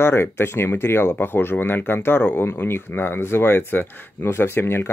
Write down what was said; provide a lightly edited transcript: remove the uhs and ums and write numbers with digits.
Точнее материала, похожего на алькантару, он у них называется, ну, совсем не алькантара.